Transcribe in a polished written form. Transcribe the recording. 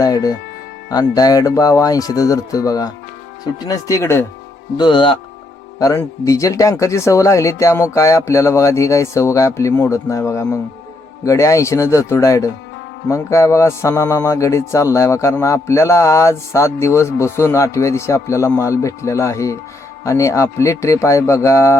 Direct. आणि direct बाबा 80 तर धरतोय बघा, सुट्टी नसते इकडं दोरा, कारण डिझेल टँकरची सवय लागली, त्यामुळं काय आपल्याला बघा ती काही सवय काय आपली मोडत नाही बघा. मग गडी 80नं धरतो डायरेक्ट. मग काय बघा सणाना गडी चाललाय बघा, कारण आपल्याला आज 7 दिवस बसून 8व्या दिवशी आपल्याला माल भेटलेला आहे आणि आपली ट्रिप आहे बघा.